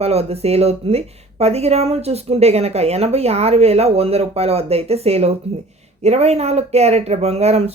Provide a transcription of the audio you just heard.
వద్ద సేల్ అవుతుంది. 10 గ్రాములు చూసుకుంటే కనుక 86,100 రూపాయల వద్ద అయితే సేల్ అవుతుంది. 24 క్యారెట్ల బంగారం.